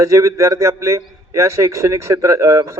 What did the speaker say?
जे विद्यार्थी आपले या शैक्षणिक क्षेत्र.